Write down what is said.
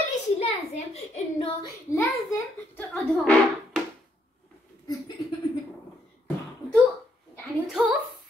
أول إشي لازم انه لازم تقعد هون يعني وتهف.